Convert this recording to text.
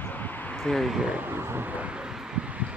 Very, very evil.